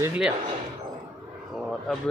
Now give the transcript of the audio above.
देख लिया। और अब।